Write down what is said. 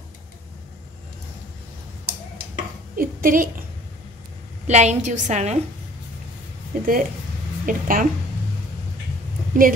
ഇത്തിരി ലൈം ജ്യൂസാണ്, ഇത് എടുക്കാം. ഇനി.